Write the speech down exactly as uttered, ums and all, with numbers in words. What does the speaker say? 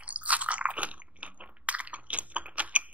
(no speech)